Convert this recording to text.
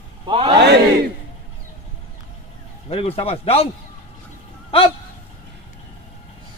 5। Very good, शाबाश। Down, up.